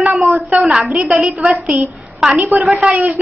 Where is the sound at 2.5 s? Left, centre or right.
Right.